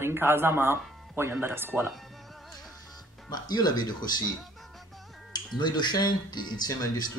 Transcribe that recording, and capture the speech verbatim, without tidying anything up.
In casa, ma voglio andare a scuola. Ma io la vedo così. Noi docenti, insieme agli studenti,